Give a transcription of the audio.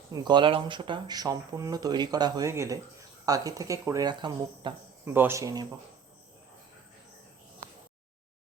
গলার অংশটা সম্পূর্ণ তৈরি করা হয়ে গেলে আগে থেকে করে রাখা মুখটা বসিয়ে নেব।